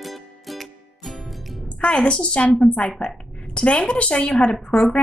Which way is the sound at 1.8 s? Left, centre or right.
Left.